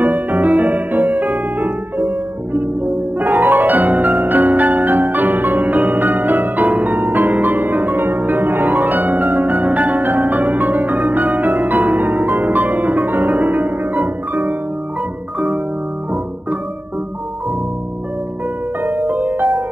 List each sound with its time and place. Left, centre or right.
0.0 s music: right
3.2 s music: right
18.8 s music: right